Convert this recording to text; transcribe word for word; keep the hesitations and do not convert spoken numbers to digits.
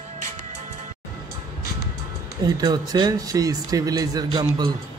এটা হচ্ছে সেই স্টেবিলাইজার গাম্বল।